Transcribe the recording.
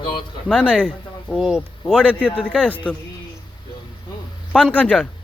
नाही नाही, ओ वड्यात येतं ते काय असतं? पानकांजाळ.